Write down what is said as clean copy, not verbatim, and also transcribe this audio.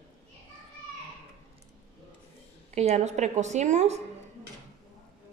Que ya los precocimos.